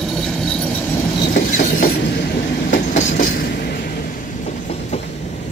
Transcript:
(no speech)